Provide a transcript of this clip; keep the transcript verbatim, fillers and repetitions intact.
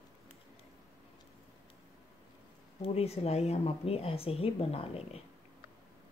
पूरी सिलाई हम अपनी ऐसे ही बना लेंगे।